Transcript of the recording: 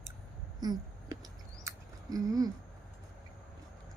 อืม